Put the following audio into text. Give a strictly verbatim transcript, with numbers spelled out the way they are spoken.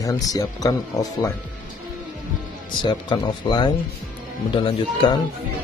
Siapkan offline. Siapkan offline, kemudian lanjutkan.